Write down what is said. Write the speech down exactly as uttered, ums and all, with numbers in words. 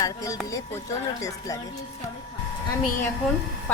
নারকেল দিলে প্রচণ্ড টেস্ট লাগে। আমি এখন।